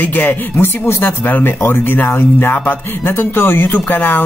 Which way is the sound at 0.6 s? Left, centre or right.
Left.